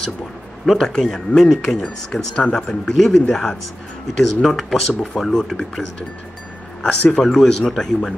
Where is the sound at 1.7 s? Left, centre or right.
Left.